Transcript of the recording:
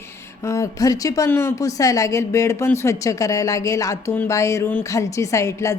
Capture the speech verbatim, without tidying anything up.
फरशी पण पुसायला लागेल, बेड पण स्वच्छ करायला लागेल, आतून बाहेरून खालची साईडला.